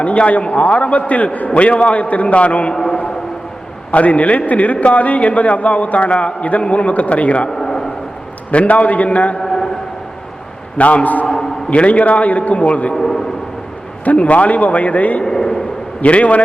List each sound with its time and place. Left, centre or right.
0.0 s a man's voice: left
3.9 s a man's voice: left
7.5 s a sound: centre
8.4 s a man's voice: left
9.4 s a sound: centre
10.8 s a man's voice: left
12.9 s a man's voice: centre
14.0 s a man's voice: left
15.2 s a sound: centre
16.0 s a man's voice: left